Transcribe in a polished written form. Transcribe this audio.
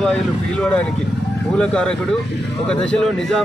వాయువులు పీల్వడానికి మూలకారకుడు. ఒక దశలో నిజాం.